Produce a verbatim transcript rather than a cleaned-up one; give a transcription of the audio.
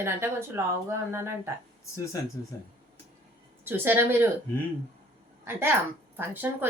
నేనంటే కొంచెం లావుగా ఉన్నానంట. చూసాను చూసాను. చూసారా మీరు? ఉమ్. అంటే ఫంక్షన్కి.